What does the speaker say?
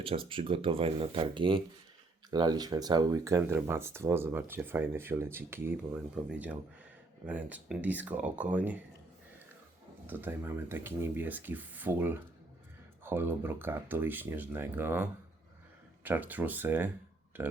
Czas przygotowań na targi. Laliśmy cały weekend robactwo. Zobaczcie, fajne fioleciki, bo bym powiedział wręcz disco okoń. Tutaj mamy taki niebieski full holo brokatu i śnieżnego. Chartrusy.